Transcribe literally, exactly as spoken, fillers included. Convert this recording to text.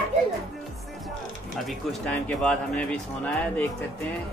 अभी कुछ टाइम के बाद हमने भी सोना है, देख सकते हैं।